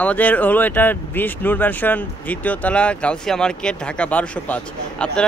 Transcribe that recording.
আমাদের হলো এটা 20 নূর ম্যানশন, দ্বিতীয় তলা, গাউসিয়া মার্কেট, ঢাকা 1205। আপনারা।